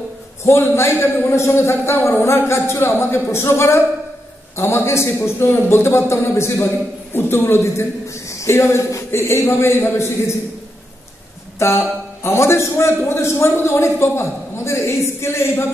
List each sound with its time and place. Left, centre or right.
0.4 s a man's voice: left
7.2 s a man's voice: left
11.6 s a man's voice: left